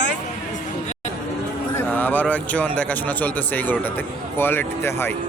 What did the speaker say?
আবারও একজন দেখাশোনা চলতেছে এই গরুটাতে, কোয়ালিটিতে হাই।